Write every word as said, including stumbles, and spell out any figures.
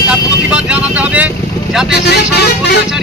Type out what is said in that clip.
তার প্রতিবাদ জানাতে হবে, যাতে সেই সব অত্যাচারী।